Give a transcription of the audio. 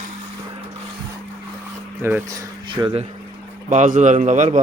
Evet, şöyle bazılarında var.